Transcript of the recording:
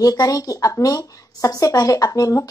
ये करें कि अपने सबसे पहले अपने मुख्य।